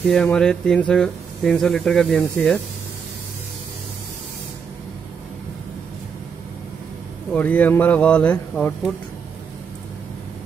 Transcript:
ये हमारे 300 लीटर का BMC है और ये हमारा वाल है आउटपुट।